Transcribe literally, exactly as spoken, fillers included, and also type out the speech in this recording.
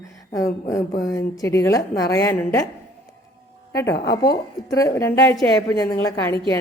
ചെടികൾ നിറയാനുണ്ട് കേട്ടോ. അപ്പോൾ ഇത്ര രണ്ടാഴ്ചയായപ്പോൾ ഞാൻ നിങ്ങളെ കാണിക്കുകയാണ്.